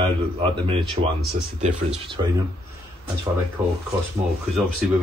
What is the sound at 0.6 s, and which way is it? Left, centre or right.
Speech, centre.